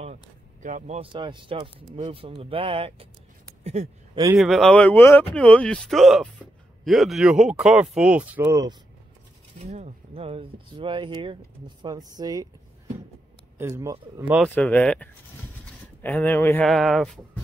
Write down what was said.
Got most of our stuff moved from the back. And I'm like, what happened to all your stuff? Yeah, your whole car full of stuff. Yeah, no, it's right here in the front seat is most of it. And then we have